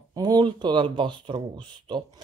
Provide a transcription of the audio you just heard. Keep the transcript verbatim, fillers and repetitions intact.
molto dal vostro gusto.